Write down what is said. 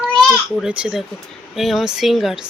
কি করেছে দেখো, এই আমার সিঙ্গার।